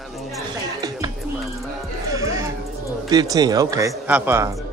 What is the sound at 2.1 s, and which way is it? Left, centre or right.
Music, centre.